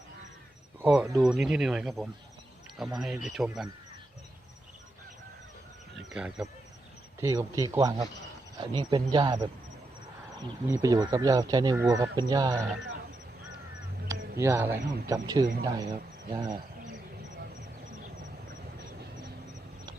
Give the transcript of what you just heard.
ก็ดูนิดๆหน่อยๆครับผม เอามาให้ได้ชมกัน บรรยากาศครับ ที่ของที่กว้างครับ อันนี้เป็นหญ้าแบบ มีประโยชน์ครับหญ้าใช้ในวัวครับ เป็นหญ้าอะไรนะผมจำชื่อไม่ได้ครับหญ้า